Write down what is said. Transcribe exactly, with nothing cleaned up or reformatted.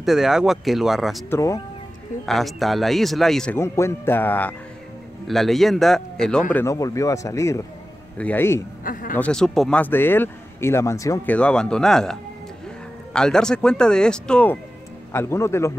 De agua que lo arrastró hasta la isla y, según cuenta la leyenda, el hombre no volvió a salir de ahí. Ajá. No se supo más de él y la mansión quedó abandonada. Al darse cuenta de esto, algunos de los